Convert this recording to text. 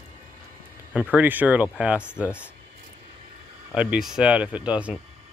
I'm pretty sure it'll pass this. I'd be sad if it doesn't.